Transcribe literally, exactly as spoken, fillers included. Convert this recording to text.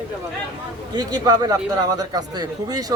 কি কি পাবেন আপনারা আমাদের কাছ থেকে? খুবই।